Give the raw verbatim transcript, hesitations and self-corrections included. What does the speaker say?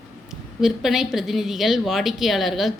விற்பனை பிரதிநிதிகள் வாடிக்கையாளர்கள்.